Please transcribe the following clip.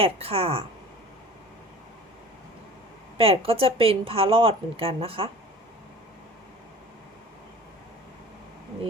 8ค่ะ8ก็จะเป็นพระรอดเหมือนกันนะคะ